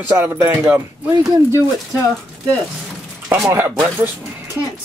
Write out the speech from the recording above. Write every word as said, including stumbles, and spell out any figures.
Inside of a dang um. What are you gonna do with uh, this? I'm gonna have breakfast. Can't.